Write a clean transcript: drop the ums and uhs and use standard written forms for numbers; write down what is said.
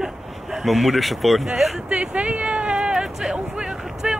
Mijn moeder support me. Nee, op de tv ongeveer.